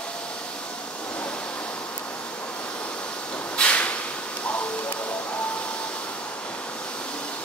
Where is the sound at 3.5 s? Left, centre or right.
Left.